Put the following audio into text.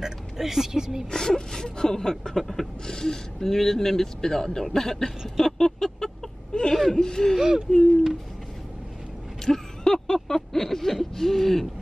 Excuse me. Oh my god. You just made me spit out donut.